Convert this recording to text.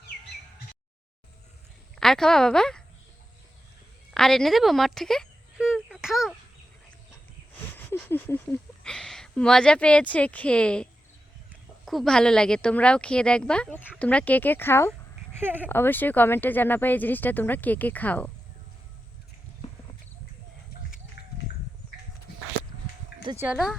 আর খাওয়া বাবা? আর এনে দেবো মাঠ থেকে? খাও। মজা পেয়েছে খেয়ে, খুব ভালো লাগে। তোমরাও খেয়ে দেখবা। তোমরা কে কে খাও অবশ্যই কমেন্টে জানাবা এই জিনিসটা তোমরা কে কে খাও। তো চলো।